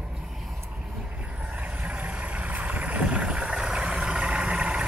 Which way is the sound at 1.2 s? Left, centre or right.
Right.